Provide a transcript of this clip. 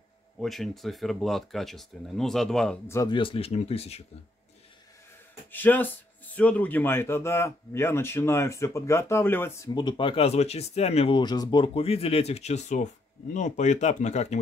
Очень циферблат качественный. Ну, за две с лишним тысячи-то. Сейчас все, други мои, тогда я начинаю все подготавливать. Буду показывать частями. Вы уже сборку видели этих часов. Ну, поэтапно как-нибудь.